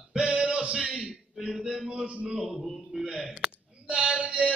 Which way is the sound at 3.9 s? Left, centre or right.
Right.